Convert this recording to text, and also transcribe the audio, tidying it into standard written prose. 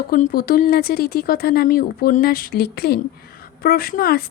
যখন পুতুল নাচের ইতিকথা নামে উপন্যাস লিখলেন, প্রশ্ন।